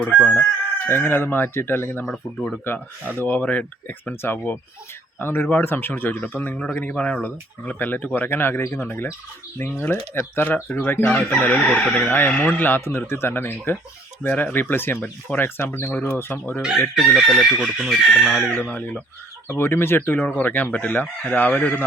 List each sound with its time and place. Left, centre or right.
0.0 s chicken: centre
0.9 s speech: left
4.1 s speech: left
11.2 s chicken: centre
11.9 s speech: left
16.6 s chicken: centre
16.9 s speech: centre
18.5 s speech: left
19.5 s speech: left
20.1 s speech: left